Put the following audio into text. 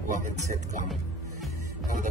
واحد set كامل. النهارده.